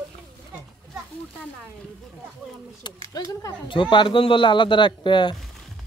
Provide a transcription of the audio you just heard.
ঝোপার গুণ বলে আলাদা রাখবে।